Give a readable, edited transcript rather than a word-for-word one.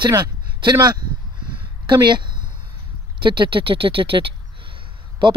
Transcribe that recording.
Cinema, cinema, come here. Tit, tit, tit, tit, tit, tit. Bobby.